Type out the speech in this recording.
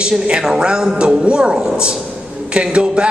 And around the world can go back.